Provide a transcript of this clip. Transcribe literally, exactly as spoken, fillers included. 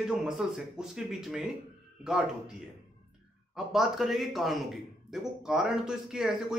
जो मसल्स हैं उसके बीच में गांठ होती है। अब बात करेंगे कारणों की। देखो कारण तो इसके ऐसे कोई